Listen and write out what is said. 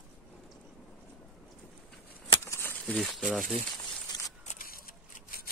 फिर इस तरह से।